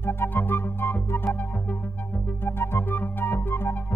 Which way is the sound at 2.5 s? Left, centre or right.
Left.